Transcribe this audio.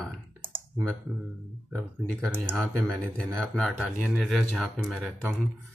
मैं रावलपिंडी कर, यहाँ पे मैंने देना है अपना इटालियन एड्रेस जहाँ पे मैं रहता हूँ।